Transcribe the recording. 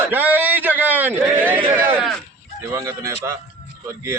జై జగన్. దివంగత నేత స్వర్గీయ.